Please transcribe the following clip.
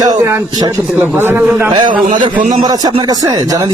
60-70 লাখ বলছে। হ্যাঁ, ওনাদের ফোন নাম্বার আছে আপনার কাছে? জানা।